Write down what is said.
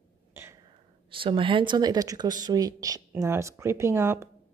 So my hand's on the electrical switch, now it's creeping up.